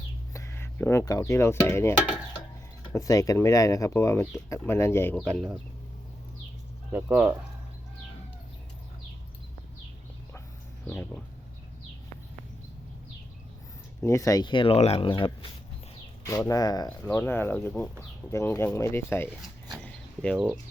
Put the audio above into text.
รถเก่าที่เราใส่เนี่ย มันใส่กันไม่ได้นะครับ เพราะว่ามันอันใหญ่กว่ากันนะครับ แล้วก็ นะครับผม นี่ใส่แค่ล้อหลังนะครับ ล้อหน้าเรายังไม่ได้ใส่ เดี๋ยว